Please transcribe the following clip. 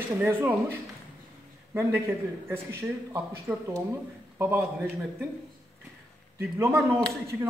Mezun olmuş. Memleketi Eskişehir, 64 doğumlu. Baba adı Necmettin. Diploma nosu.